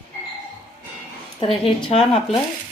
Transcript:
तर हे छान आपलं.